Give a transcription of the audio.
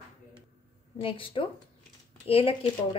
Next ಏಲಕ್ಕಿ powder.